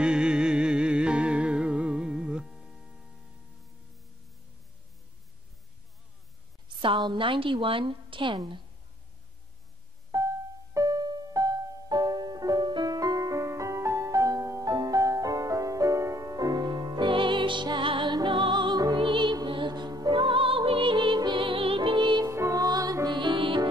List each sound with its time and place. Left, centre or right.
0.0 s music: centre
6.8 s a woman's voice: right
10.1 s music: right
20.1 s music: right
22.2 s music: right
22.7 s music: right
23.0 s music: right